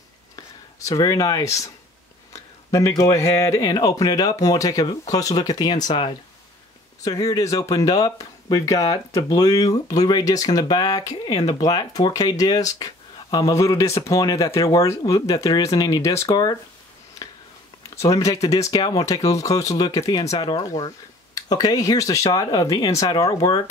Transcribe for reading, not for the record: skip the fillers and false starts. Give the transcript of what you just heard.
So very nice. Let me go ahead and open it up and we'll take a closer look at the inside. So here it is opened up. We've got the blue Blu-ray disc in the back and the black 4K disc. I'm a little disappointed that there isn't any disc art. So let me take the disc out and we'll take a little closer look at the inside artwork. Okay, here's the shot of the inside artwork.